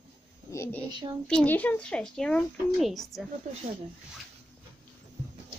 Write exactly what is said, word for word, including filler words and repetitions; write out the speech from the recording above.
pięćdziesiąt. pięćdziesiąt sześć, ja mam tu miejsce. No to siadaj.